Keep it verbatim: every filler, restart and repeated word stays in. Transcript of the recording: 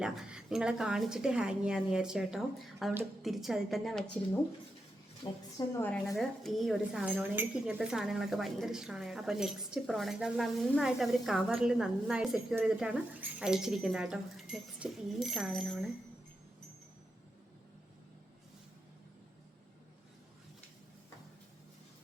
നിങ്ങളെ കാണിച്ചിട്ട് ഹാങ് ചെയ്യാമെന്ന് വിചാരിച്ചു കേട്ടോ. അതുകൊണ്ട് തിരിച്ച് അതിൽ തന്നെ വച്ചിരുന്നു. നെക്സ്റ്റ് എന്ന് പറയണത് ഈ ഒരു സാധനമാണ്. എനിക്ക് ഇങ്ങനത്തെ സാധനങ്ങളൊക്കെ ഭയങ്കര ഇഷ്ടമാണ്. അപ്പോൾ നെക്സ്റ്റ് പ്രോഡക്റ്റ് നന്നായിട്ട് അവർ കവറിൽ നന്നായിട്ട് സെക്യൂർ ചെയ്തിട്ടാണ് അയച്ചിരിക്കുന്നത് കേട്ടോ. നെക്സ്റ്റ് ഈ സാധനമാണ്.